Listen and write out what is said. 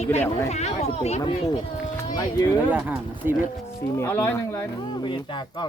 อยู่แล้วไงสิปลูกน้ำผู้ ระยะห่าง4 เมตร 4 เมตร เอา100 100 จากกล้อง